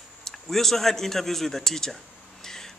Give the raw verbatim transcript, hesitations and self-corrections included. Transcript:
We also had interviews with the teacher.